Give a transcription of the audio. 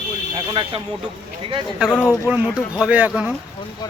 এখন একটা মোটুক, এখনো উপরে মুটুক হবে এখনো।